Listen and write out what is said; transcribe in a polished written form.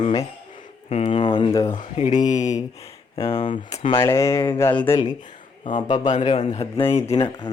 ಹೆಮ್ಮೆ. ಒಂದು ಇಡೀ ಮಳೆಗಾಲದಲ್ಲಿ ಅಬ್ಬಬ್ಬ ಅಂದರೆ ಒಂದು 15 ದಿನ.